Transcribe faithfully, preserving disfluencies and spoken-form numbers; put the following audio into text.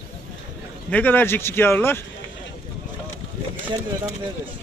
Ne kadar cikcik yavrular? İkişer liradan veririz.